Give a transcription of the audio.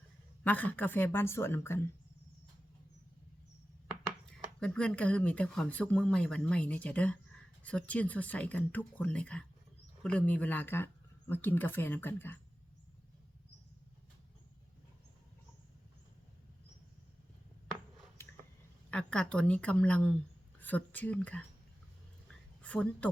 มาค่ะ กาแฟบ้านสวนนำกัน เพื่อนๆ ก็คือมีแต่ความสุขมื้อใหม่วันใหม่นะจ๊ะเด้อ สดชื่นสดใสกันทุกคนเลยค่ะ ผู้ใดมีเวลาก็มากินกาแฟนำกันค่ะ อากาศตอนนี้กำลังสดชื่นค่ะ ฝนตก